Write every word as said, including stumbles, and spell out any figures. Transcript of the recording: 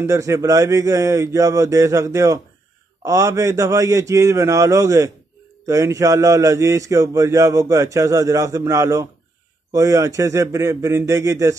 अंदर सप्लाई भी जब दे सकते हो। आप एक दफ़ा ये चीज़ बना लोगे तो इंशाअल्लाह लज़ीज़ के ऊपर जब वो कोई अच्छा सा दरख्त बना लो, कोई अच्छे से परिंदे की।